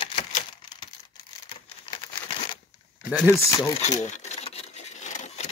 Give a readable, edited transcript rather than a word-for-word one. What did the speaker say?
That is so cool.